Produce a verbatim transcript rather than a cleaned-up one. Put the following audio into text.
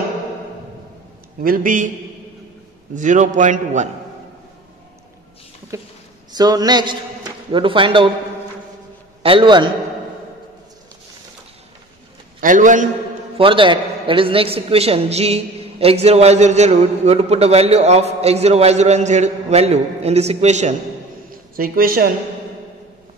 Will be zero point one. Okay. So next you have to find out L one. L one, for that, that is next equation, G x zero y zero zero. You have to put the value of x zero, y zero and z value in this equation. So equation.